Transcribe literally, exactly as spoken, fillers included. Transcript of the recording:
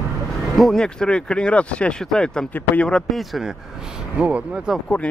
Ну, некоторые калининградцы себя считают там типа европейцами. Ну вот, но это в корне.